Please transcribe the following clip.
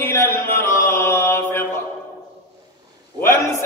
إلى المرافق.